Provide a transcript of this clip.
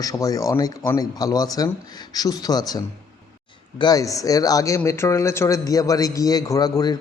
সবাই অনেক অনেক ভালো আছেন, সুস্থ আছেন। গাইস, এর আগে মেট্রো রেলে চড়ে দিয়াবাড়ি গিয়ে ঘোরাঘুরির।